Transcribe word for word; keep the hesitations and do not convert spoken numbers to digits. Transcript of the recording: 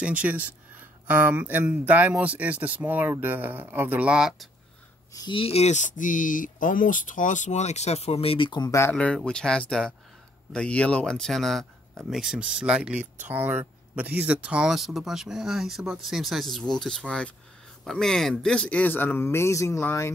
Inches. Um, and Daimos is the smaller of the, of the lot. He is the almost tallest one, except for maybe Combattler, which has the, the yellow antenna that makes him slightly taller. But he's the tallest of the bunch. Man, he's about the same size as Voltes five. But man, this is an amazing line.